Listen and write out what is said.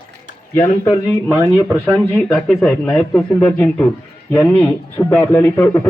यानंतर जी माननीय प्रशांतजी राखे साहेब, नायब तहसीलदार जिंतूर यांनी सुद्धा आपल्याला इथं.